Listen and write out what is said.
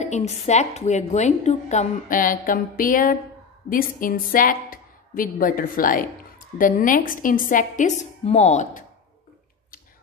Insect, we are going to compare this insect with butterfly. The next insect is moth.